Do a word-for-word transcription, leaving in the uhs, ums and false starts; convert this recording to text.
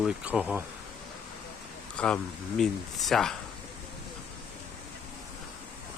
Великого камінця.